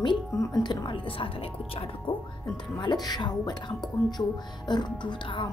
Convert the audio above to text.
እንትን ማለት እሳት ላይ ቁጭ አድርጎ እንትን ማለት ሻው በጣም ቆንጆ፣ እርዱ ጣዕሙ።